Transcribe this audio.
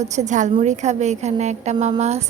হচ্ছে ঝালমুড়ি খাবে। এখানে একটা মামা।